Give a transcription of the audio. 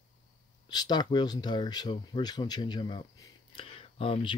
Stock wheels and tires, so we're just going to change them out. As you